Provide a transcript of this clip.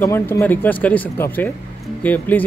Comment तो मैं request कर ही सकता हूँ आपसे कि प्लीज़।